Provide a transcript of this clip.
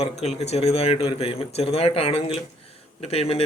വർക്കുകൾക്ക് ചെറുതായിട്ടൊരു പേയ്മെൻറ്റ്, ചെറുതായിട്ടാണെങ്കിലും ഒരു പേയ്മെൻറ്റ്.